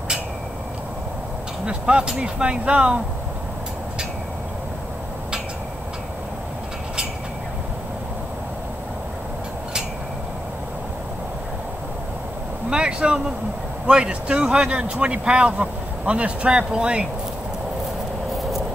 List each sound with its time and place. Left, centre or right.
1.7 s speech: centre
12.6 s speech: centre